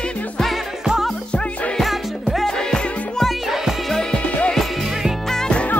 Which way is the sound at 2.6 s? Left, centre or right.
Centre.